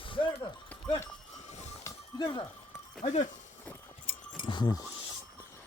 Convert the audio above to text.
Ver buradan. Ver. Gidelim buradan. Haydi.